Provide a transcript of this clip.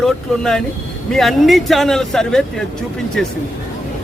ఓట్లు ఉన్నాయని మీ అన్ని ఛానల్ సర్వే చూపించేసింది.